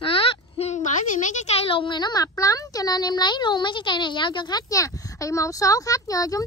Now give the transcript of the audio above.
Đó, bởi vì mấy cái cây lùn này nó mập lắm cho nên em lấy luôn mấy cái cây này giao cho khách nha. Thì một số khách chúng.